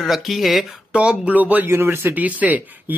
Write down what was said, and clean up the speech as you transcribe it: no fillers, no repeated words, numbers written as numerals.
रखी है top global university से।